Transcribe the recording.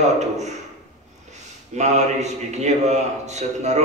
Laureatów Marii Zbigniewa Cetnarowicza.